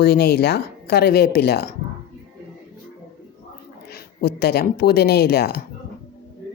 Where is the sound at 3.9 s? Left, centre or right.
Left.